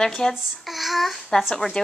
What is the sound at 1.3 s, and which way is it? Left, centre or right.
Speech, left.